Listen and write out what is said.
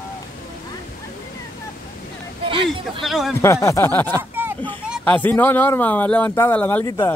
Uy, qué feo es. Así no, Norma, más levantada la nalguita.